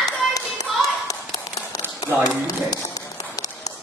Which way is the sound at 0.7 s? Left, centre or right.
Centre.